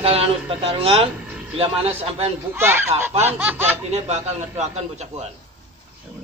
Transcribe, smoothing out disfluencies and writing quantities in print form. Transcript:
Anu pertarungan bila mana sampean buka kapan sejatinya bakal ngetuakan bocah kuan.